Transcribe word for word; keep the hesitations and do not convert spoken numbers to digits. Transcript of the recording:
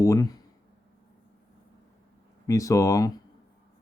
นย์ มีสอง